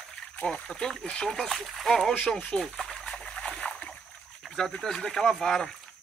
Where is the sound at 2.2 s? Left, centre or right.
Left.